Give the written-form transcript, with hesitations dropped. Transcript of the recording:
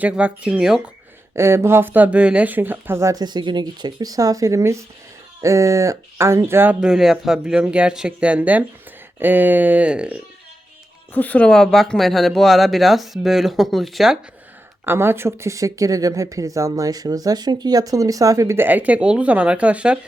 Vaktim yok. Bu hafta böyle çünkü pazartesi günü gidecek misafirimiz. Anca böyle yapabiliyorum gerçekten de. Kusuruma bakmayın, hani bu ara biraz böyle olacak. Ama çok teşekkür ediyorum hepinize anlayışınıza. Çünkü yatılı misafir bir de erkek olduğu zaman arkadaşlar.